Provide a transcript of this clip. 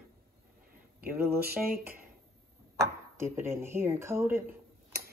Give it a little shake. Dip it in here and coat it.